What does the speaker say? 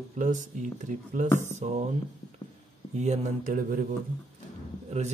Plus E3 plus on En ಅಂತೇಳಿ ಬರಿಬೋದು.